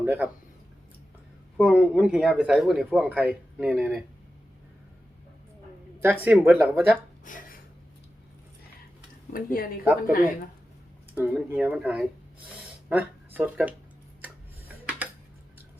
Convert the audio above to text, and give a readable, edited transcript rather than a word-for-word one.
เด้อครับ พวงมันเหียไปใส่พวกนี้พวงไข่นี่ๆๆ จักซิมเบิดแล้วก็บ่จัก มันเหียนี่คือมันหายเหรอ มันเหียมันหาย มาสดกัน